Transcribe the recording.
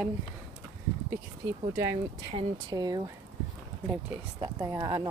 Because people don't tend to notice that they are not.